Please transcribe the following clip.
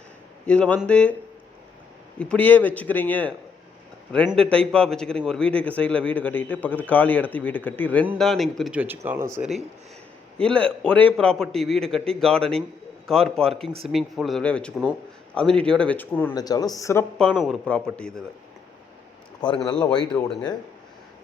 இதில் வந்து இப்படியே வச்சுக்கிறீங்க, ரெண்டு டைப்பாக வச்சுக்கிறீங்க. ஒரு வீடுக்கு சைடில் வீடு கட்டிக்கிட்டு பக்கத்து காலி இடத்தையும் வீடு கட்டி ரெண்டாக நீங்கள் பிரித்து வச்சுக்கிட்டாலும் சரி, இல்லை ஒரே ப்ராப்பர்ட்டி வீடு கட்டி gardening, car parking, swimming pool இதோட வச்சுக்கணும், அம்யூனிட்டியோட வச்சுக்கணும்னு நினச்சாலும் சிறப்பான ஒரு ப்ராப்பர்ட்டி இது. பாருங்கள், நல்ல ஒயிட் ரோடுங்க.